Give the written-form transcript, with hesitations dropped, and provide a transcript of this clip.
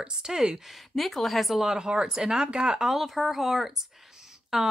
Too. Nicola has a lot of hearts, and I've got all of her hearts.